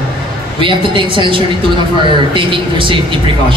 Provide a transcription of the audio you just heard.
We have to thank Century Tuna for taking their safety precautions.